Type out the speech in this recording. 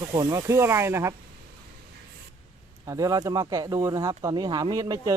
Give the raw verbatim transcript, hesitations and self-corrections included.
ทุกคนว่าคืออะไรนะครับ อ่ะเดี๋ยวเราจะมาแกะดูนะครับ ตอนนี้หามีดไม่เจอ